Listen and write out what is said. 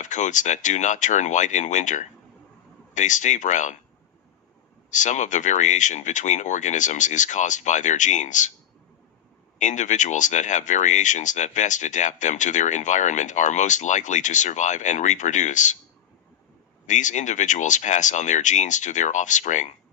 Coats that do not turn white in winter. They stay brown. Some of the variation between organisms is caused by their genes. Individuals that have variations that best adapt them to their environment are most likely to survive and reproduce. These individuals pass on their genes to their offspring.